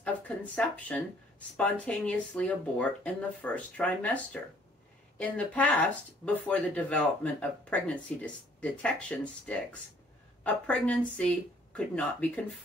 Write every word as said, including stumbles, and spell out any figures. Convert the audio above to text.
Of conception spontaneously abort in the first trimester. In the past, before the development of pregnancy detection sticks, a pregnancy could not be confirmed.